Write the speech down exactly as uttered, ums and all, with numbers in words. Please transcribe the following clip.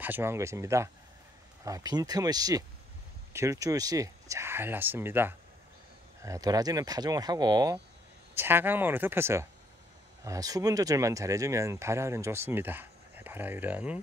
파종한 것입니다. 아, 빈틈없이 결주 없이 잘 났습니다. 아, 도라지는 파종을 하고 차광망으로 덮어서 아, 수분 조절만 잘해주면 발화율은 좋습니다. 발화율은.